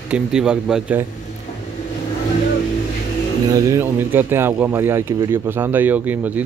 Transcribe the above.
कीमती वक्त बच जाए। नाज़रीन, उम्मीद करते हैं आपको हमारी आज की वीडियो पसंद आई होगी। मज़ीद।